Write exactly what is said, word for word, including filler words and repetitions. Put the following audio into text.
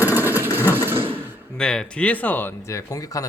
네, 뒤에서 이제 공격하는.